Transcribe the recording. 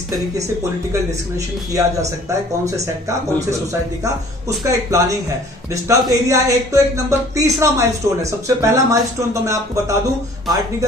तरीके से political discrimination किया जा सकता है, कौन से सेक्ट का, कौन से सोसाइटी का, उसका एक प्लानिंग है। डिस्टर्ब एरिया एक तो एक नंबर तीसरा माइलस्टोन है। सबसे पहला माइलस्टोन तो मैं आपको बता दूं, आर्टिकल।